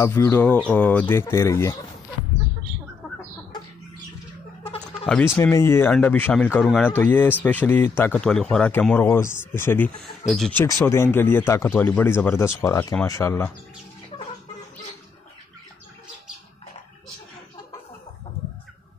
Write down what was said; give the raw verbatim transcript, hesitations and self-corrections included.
आप वीडियो देखते रहिए। अब इसमें मैं ये अंडा भी शामिल करूँगा ना, तो ये स्पेशली ताकत वाली खुराक है मुर्गों, स्पेशली ये जो चिक्स होते हैं इनके लिए ताकत वाली बड़ी ज़बरदस्त खुराक है माशाअल्लाह।